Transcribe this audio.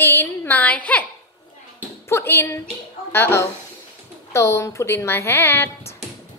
In my head. Put in. Uh oh. Don't put in my head.